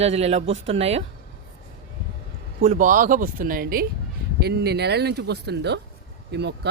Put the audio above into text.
జాజులు ఎలా పూస్తున్నాయో, పూలు బాగా పూస్తున్నాయండి. ఎన్ని నెలల నుంచి పూస్తుందో ఈ మొక్క.